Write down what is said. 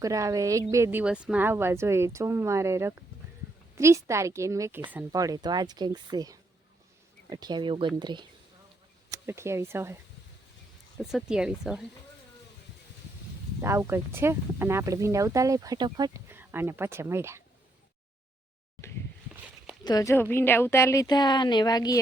છોકરા હવે એક બે દિવસમાં આવવા જોઈએ. સોમવારે 30 તારીખે એનું વેકેશન પડે, તો આજ કંઈક છે 28, 29, 28 હે, 27 હે, તો આવું કંઈક છે. અને આપણે ભીંડા ઉતાર લઈ ફટાફટ અને પછી મળ્યા. તો જો ભીંડા ઉતાર લીધા અને વાગી.